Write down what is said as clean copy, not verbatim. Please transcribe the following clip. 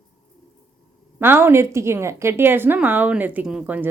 மாவு நிறுத்திக்குங்க. கெட்டியாயிருச்சுன்னா மாவு நிறுத்திக்குங்க கொஞ்சம்.